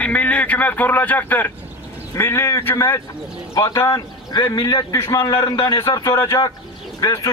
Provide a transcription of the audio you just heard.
Milli hükümet kurulacaktır. Milli hükümet vatan ve millet düşmanlarından hesap soracak ve.